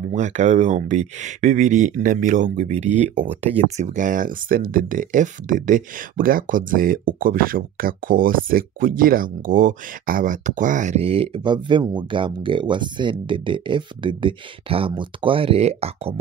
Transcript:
Mu mwaka w'2020 ubutegetsi bwa CNDD FDD bwakoze uko bishoboka kose kugira ngo abatware bave mu mugambwe wa CNDD FDD, nta mutware.